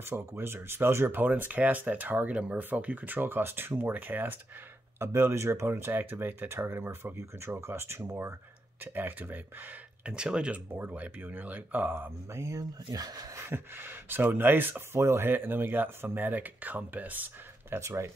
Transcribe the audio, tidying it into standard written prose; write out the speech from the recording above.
Merfolk Wizard. Spells your opponents cast that target a Merfolk you control cost 2 more to cast. Abilities your opponents activate that target a Merfolk you control cost 2 more to activate. Until they just board wipe you and you're like, oh man. So nice foil hit. And then we got Thaumatic Compass. That's right.